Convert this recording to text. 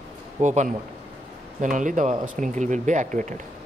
Open mode, then only the sprinkle will be activated.